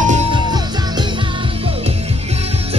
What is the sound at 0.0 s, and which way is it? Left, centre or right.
Music, right.